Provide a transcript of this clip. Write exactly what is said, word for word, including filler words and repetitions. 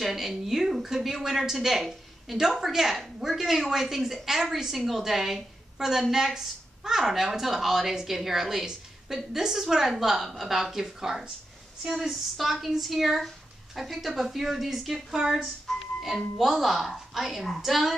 And you could be a winner today. And don't forget, we're giving away things every single day for the next, I don't know, until the holidays get here at least. But this is what I love about gift cards. See how these stockings here? I picked up a few of these gift cards and voila, I am done.